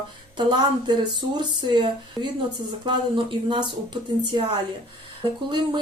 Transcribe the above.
Таланти, ресурси, відповідно, це закладено і в нас у потенціалі. Але коли ми